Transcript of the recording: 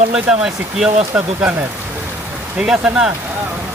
লইতাম আইছি, কি অবস্থা দোকানের, ঠিক আছে না?